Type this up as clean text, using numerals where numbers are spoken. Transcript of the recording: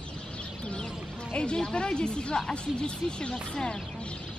Però è gestito, si gestisce da sé.